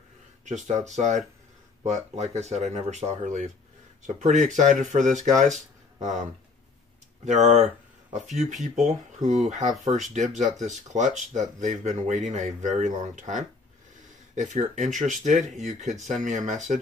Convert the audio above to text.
just outside. But like I said, I never saw her leave. So pretty excited for this, guys. There are a few people who have first dibs at this clutch that they've been waiting a very long time. If you're interested, you could send me a message.